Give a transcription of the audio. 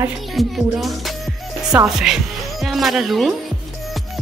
And पूरा साफ है। हमारा रूम।